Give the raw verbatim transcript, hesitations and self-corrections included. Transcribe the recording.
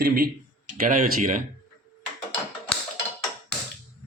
திரும்பி கடாய் வச்சுக்கிறேன்.